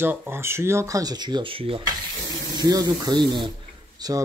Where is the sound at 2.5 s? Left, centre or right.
Right.